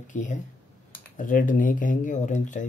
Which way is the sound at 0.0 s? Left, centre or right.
Left.